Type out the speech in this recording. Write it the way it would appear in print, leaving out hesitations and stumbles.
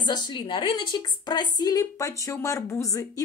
Зашли на рыночек, спросили, почем арбузы. И